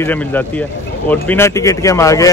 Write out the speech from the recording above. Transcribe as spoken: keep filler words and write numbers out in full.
चीज़ें मिल जाती है। और बिना टिकट के हम आ गए।